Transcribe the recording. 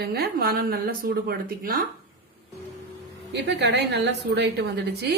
வானல் நல்லா சூடுபடுத்திக்கலாம். இப்ப கடாய் நல்லா சூடாயிட்டு வந்துடுச்சு.